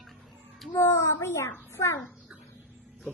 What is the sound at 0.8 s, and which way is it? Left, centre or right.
A child's voice, left.